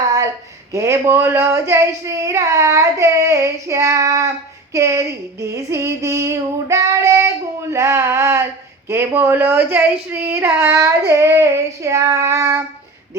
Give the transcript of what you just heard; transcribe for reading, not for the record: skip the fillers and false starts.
કે બોલો જય શ્રી રાધે શ્યામ. કે રીધી સીધી ઉડાડે ગુલાલ, કે બોલો જય શ્રી રાધે શ્યામ.